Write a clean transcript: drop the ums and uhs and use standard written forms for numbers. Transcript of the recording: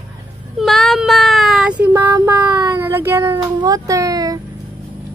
Mama! Si Mama! Nalagyan na ng water.